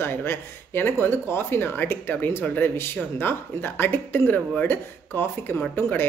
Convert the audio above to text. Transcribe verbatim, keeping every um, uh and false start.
ஆயிடுவேன், எனக்கு வந்து காஃபி நான் அடிக்ட் அப்படின்னு சொல்கிற விஷயந்தான். இந்த அடிக்ட்டுங்கிற வேர்டு காஃபிக்கு மட்டும் கிடையாது.